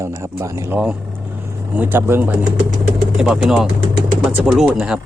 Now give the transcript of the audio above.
นะครับบานนี้ลอง มือจับเบิ้งบานนี้ ให้บอกพี่น้อง มันจะบรูดนะครับ